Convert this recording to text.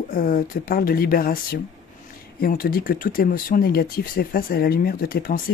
Te parle de libération. Et on te dit que toute émotion négative s'efface à la lumière de tes pensées.